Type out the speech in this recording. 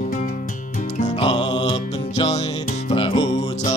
Up and jive for.